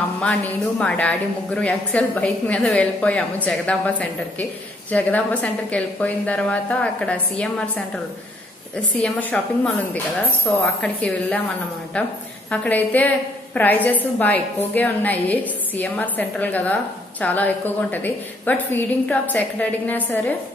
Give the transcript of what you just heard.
అమ్మ, నేను, మా డాడీ ముగ్గురు ఎక్సెల్ బైక్ మీద వెళ్ళిపోయాము జగదాంబ సెంటర్కి. జగదాంబ సెంటర్కి వెళ్ళిపోయిన తర్వాత అక్కడ CMR shopping mall ఉంది కదా, సో అక్కడికి వెళ్ళామన్నమాట. అక్కడైతే ప్రైజెస్ బాగా ఎక్కువగా ఉన్నాయి. సిఎంఆర్ సెంట్రల్ కదా, చాలా ఎక్కువగా ఉంటది. But feeding tops ఎక్కడ అడిగినా సరే.